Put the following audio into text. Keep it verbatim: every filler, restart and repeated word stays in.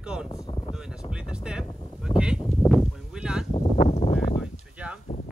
Comes doing a split step, okay? When we land, we are going to jump.